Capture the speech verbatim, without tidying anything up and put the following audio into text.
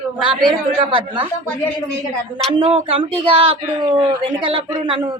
నా పేరు దుర్గా పద్మ. నన్ను కమిటీగా అప్పుడు వెనుకలప్పుడు నన్ను.